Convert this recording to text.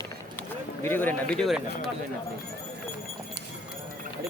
Video করেন না, video করেন না, ভিডিও করেন না প্লিজ।